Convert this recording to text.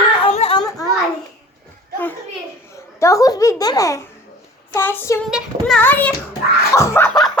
Ama. 9-1. 9-1 değil mi? Sen şimdi ne?